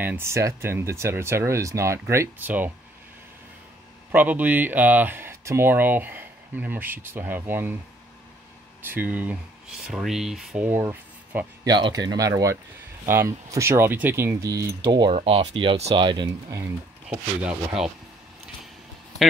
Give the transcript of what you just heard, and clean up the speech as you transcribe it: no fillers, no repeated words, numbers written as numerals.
And set and et cetera, et cetera is not great. So probably tomorrow, how many more sheets do I have? 1, 2, 3, 4, 5. Yeah, okay, no matter what. For sure, I'll be taking the door off the outside, and hopefully that will help.